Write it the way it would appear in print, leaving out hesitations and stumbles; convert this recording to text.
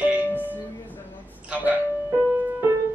เท่ากัน